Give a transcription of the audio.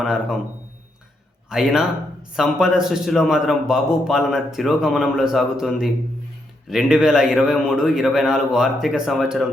గమనార్హం. అయినా సంపద సృష్టిలో మాత్రం బాబు పాలన తిరోగమనంలో సాగుతుంది. 2023-24 ఆర్థిక సంవత్సరం.